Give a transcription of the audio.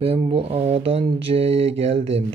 Ben bu A'dan C'ye geldiğimde.